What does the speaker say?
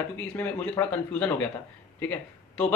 क्योंकि इसमें मुझे थोड़ा कंफ्यूजन हो गया था, ठीक है। तो।